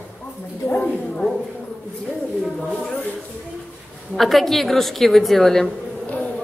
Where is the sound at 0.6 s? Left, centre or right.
Left.